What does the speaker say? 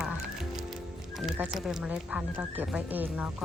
อันนี้ก็จะเป็นเมล็ดพันธุ์ที่เราเก็บไว้เองเนาะ